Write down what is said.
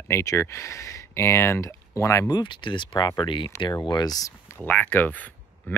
Nature. And when I moved to this property, there was a lack of